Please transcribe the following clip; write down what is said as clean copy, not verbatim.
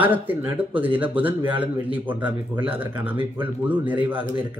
வாரத்தின் நடுப்பகுதியில் புதன், வியாழன், வெள்ளி போன்ற அமைப்புகள் அதற்கான அமைப்புகள் முழு நிறைவாகவே இருக்கின்றன.